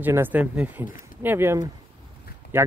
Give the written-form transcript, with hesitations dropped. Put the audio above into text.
Będzie następny film. Nie wiem, jak.